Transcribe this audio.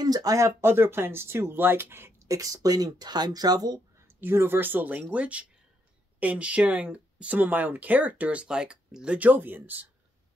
And I have other plans too, like explaining time travel, universal language, and sharing some of my own characters like the Jovians.